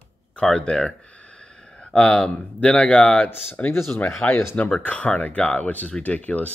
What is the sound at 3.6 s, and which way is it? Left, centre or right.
Speech, left.